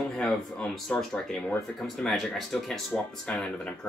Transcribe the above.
Don't have Star Strike anymore. If it comes to magic, I still can't swap the Skylander that I'm currently.